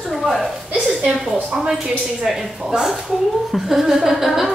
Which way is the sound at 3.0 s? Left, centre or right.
Centre.